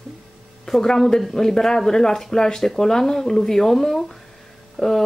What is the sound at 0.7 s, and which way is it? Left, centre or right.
Speech, centre.